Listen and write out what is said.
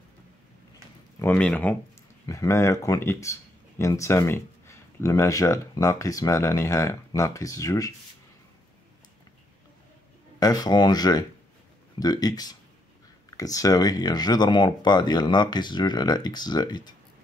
ومنه مهما يكون x ينتمي للمجال ناقص ما لا نهاية ناقص جوج، f rond g de x كتساوي هي الجذر مربع ديال ناقص جوج على x زائد.